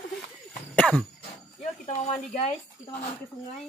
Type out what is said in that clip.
Yuk, kita mau mandi, guys. Kita mau mandi ke sungai.